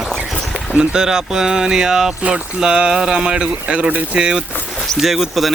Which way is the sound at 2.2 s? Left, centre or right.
Right.